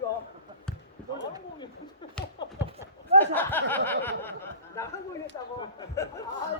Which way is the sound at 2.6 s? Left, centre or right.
Centre.